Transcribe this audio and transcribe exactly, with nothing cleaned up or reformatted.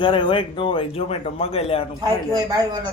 ઘરે હોય કે ન હોય, ઝોમેટો મગાઈ લેવાનું, ખાઈ લેવાનું. થાકી હોય બાઈ.